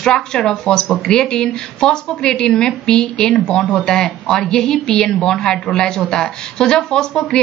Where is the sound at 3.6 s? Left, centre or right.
Left.